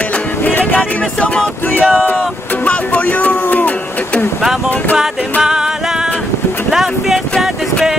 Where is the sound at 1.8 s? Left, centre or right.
Centre.